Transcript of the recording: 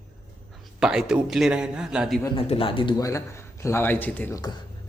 पाय तर उठले नाही ना लादीवर, नाही तर लादी धुवायला लावायचे ते लोक.